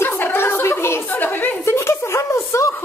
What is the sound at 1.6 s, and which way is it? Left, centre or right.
Speech, left.